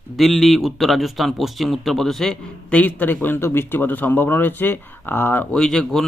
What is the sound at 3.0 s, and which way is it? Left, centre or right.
A man's voice, left.